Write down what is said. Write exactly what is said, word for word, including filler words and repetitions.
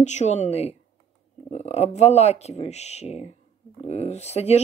Утонченный, обволакивающий, содержит.